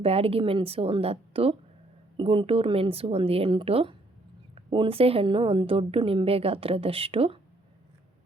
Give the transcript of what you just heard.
ಬ್ಯಾಡಗಿ ಮೆಣಸು ಒಂದು 10, ಗುಂಟೂರು ಮೆಣಸು ಒಂದು 8, ಹುಣಸೆಹಣ್ಣು ಒಂದು ದೊಡ್ಡ ನಿಂಬೆ ಗಾತ್ರದಷ್ಟು.